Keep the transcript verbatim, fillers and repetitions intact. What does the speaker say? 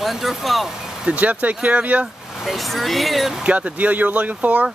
Wonderful. Did Jeff take care of you? They sure did. Got the deal you were looking for?